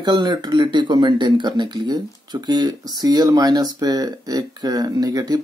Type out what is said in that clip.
Neutrality को maintain करने के लिए, चूंकि Cl- पे एक नेगेटिव।